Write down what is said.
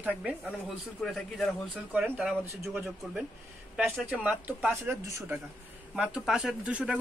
থাকবে, আমরা হোলসেল করে থাকি, যারা হোলসেল করেন তারা আমাদের সাথে যোগাযোগ করবেন। প্রাইস থাকছে মাত্র 5200 টাকা, মাত্র 5200 টাকা।